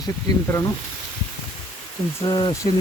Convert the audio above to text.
शेतकरी मित्रांनो, तुमचं शनी.